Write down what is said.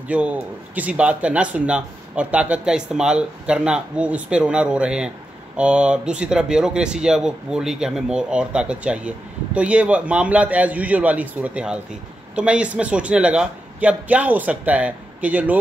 जो किसी बात का ना सुनना और ताकत का इस्तेमाल करना, वो उस पर रोना रो रहे हैं। और दूसरी तरफ ब्यूरोक्रेसी जो है वो बोली कि हमें और ताकत चाहिए। तो ये मामला एज़ यूजुअल वाली सूरत हाल थी। तो मैं इसमें सोचने लगा कि अब क्या हो सकता है कि जो लोग।